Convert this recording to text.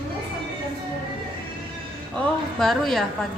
Oh, baru ya pagi.